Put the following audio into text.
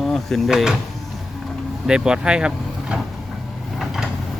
ขึ้นได้ปลอดภัยครับ